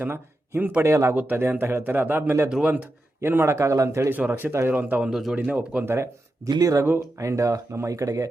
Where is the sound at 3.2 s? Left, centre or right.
Right.